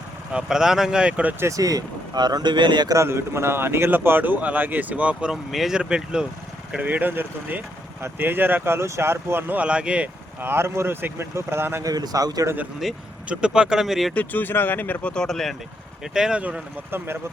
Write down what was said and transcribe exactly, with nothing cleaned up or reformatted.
ఆ, ప్రధానంగా ఇక్కడ వచ్చేసి ఆ, రెండు వేల ఎకరాలు ఇటు మన అనిగిళ్ళపాడు అలాగే శివాపురం మేజర్ బెల్ట్లు ఇక్కడ వేయడం జరుగుతుంది. ఆ తేజ రకాలు, షార్ప్ వన్, అలాగే ఆరుమూరు సెగ్మెంట్లు ప్రధానంగా వీళ్ళు సాగు చేయడం జరుగుతుంది. చుట్టుపక్కల మీరు ఎటు చూసినా కానీ మిరప తోటలే అండి. ఎటైనా చూడండి, మొత్తం మిరప.